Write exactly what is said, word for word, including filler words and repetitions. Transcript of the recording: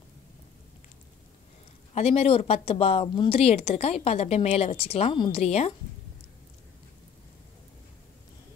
அதேமாதிரி ஒரு பத்து பா முந்திரி எடுத்திருக்கேன். இப்போ அதை அப்படியே மேலே வச்சுக்கலாம் முந்திரியை.